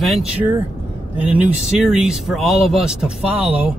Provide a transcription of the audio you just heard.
Adventure and a new series for all of us to follow.